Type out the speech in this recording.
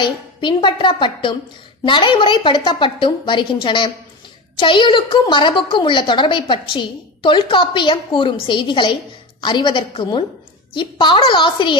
பின்பற்றப்பட்டும் நடைமுறைப்படுத்தப்பட்டும் வருகின்றன. செய்யுளுக்கும் மரபுக்கும் உள்ள தொடர்பை பற்றி தொல்காப்பியம் கூறும் செய்திகளை அறிவதற்கு முன் இப்பாடலாசிரியர்.